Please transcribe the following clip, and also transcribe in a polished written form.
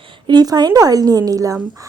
Refined oil নিয়ে নিলাম।